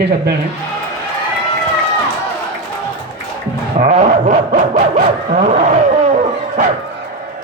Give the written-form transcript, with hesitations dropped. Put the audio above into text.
ശബ്ദമാണ്.